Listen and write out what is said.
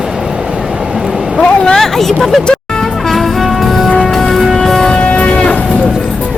Oo nga, ay ipapicture.